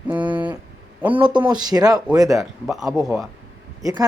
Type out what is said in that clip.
অন্যতম সেরা ওয়েদার বা আবহাওয়া। এখানে।